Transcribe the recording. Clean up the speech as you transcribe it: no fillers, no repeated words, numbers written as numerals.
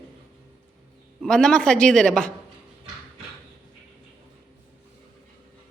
വന്നമ്മ സജ്ജീ തരാം, ബാ.